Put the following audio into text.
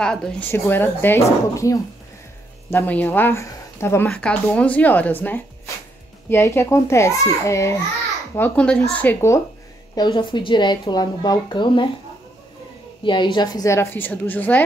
A gente chegou, era 10 e pouquinho da manhã lá, tava marcado 11 horas, né? E aí o que acontece? Logo quando a gente chegou, eu já fui direto lá no balcão, né? E aí já fizeram a ficha do José.